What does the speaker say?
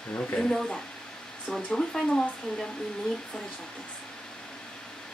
Okay. You know that. So until we find the Lost Kingdom, we need footage like this.